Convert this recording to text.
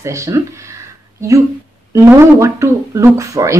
Session, you know what to look for.